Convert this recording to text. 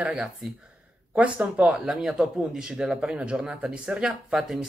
Ragazzi, questa è un po' la mia top 11 della prima giornata di Serie A. Fatemi